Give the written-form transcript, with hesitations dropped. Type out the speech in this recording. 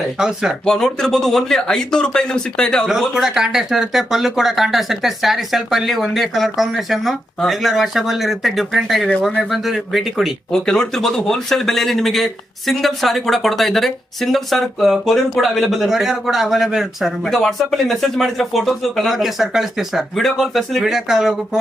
ಹೌದು ಸರ್. ನೋಡ್ತಿರ್ಬೋದು, ಓನ್ಲಿ 500 ರೂಪಾಯಿ ನಿಮ್ಗೆ ಸಿಗ್ತಾ ಇದೆ. ಬ್ಲೌಸ್ ಕೂಡ ಕಾಂಟ್ರಾಸ್ಟ್ ಇರುತ್ತೆ, ಪಲ್ಲು ಕೂಡ ಕಾಂಟ್ರಾಸ್ಟ್ ಇರುತ್ತೆ. ಸ್ಯಾರಿ ಸೆಲ್ಫ್ ಅಲ್ಲಿ ಒಂದೇ colour combination, regular washable ಇರುತ್ತೆ, ಡಿಫ್ರೆಂಟ್ ಆಗಿದೆ. ಒಮ್ಮೆ ಬಂದು ಭೇಟಿ ಕೊಡಿ. ಓಕೆ, ನೋಡ್ತಿರ್ಬೋದು, ಹೋಲ್ಸೇಲ್ ಬೆಲೆಯಲ್ಲಿ ನಿಮಗೆ ಸಿಂಗಲ್ ಸಾರಿ ಕೂಡ ಕೊಡ್ತಾ ಇದ್ದಾರೆ. ಸಿಂಗಲ್ ಸಾರಿ ಕೊರಿಯರ್ ಕೂಡ ಅವೈಲೇಬಲ್ ಇರುತ್ತೆ. ಕೊರಿಯರ್ ಕೂಡ ಅವೈಲೇಬಲ್ ಇರುತ್ತೆ ಸರ್. ಈಗ ವಾಟ್ಸ್ಆಪ್ ಅಲ್ಲಿ ಮೆಸೇಜ್ ಮಾಡಿದ್ರೆ photos? Okay sir, ಕಳಿಸ್ತೀವಿ sir. Video call facility? Video call.